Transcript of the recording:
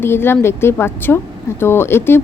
দিয়ে দিলাম, দেখতেই পাচ্ছ। তো এতে।